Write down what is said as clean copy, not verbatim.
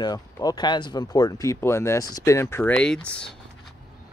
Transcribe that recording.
All kinds of important people in this. It's been in parades.